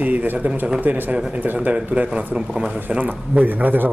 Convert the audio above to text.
Y desearte mucha suerte en esa interesante aventura de conocer un poco más el genoma. Muy bien, gracias a